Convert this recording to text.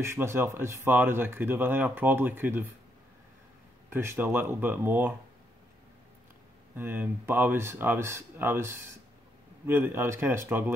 Myself as far as I could have. I think I probably could have pushed a little bit more, but I was kind of struggling.